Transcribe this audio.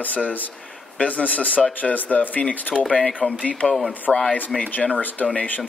Businesses such as the Phoenix Tool Bank, Home Depot, and Fry's made generous donations.